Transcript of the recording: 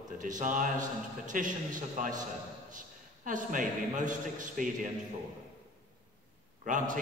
The desires and petitions of thy servants, as may be most expedient for them, granting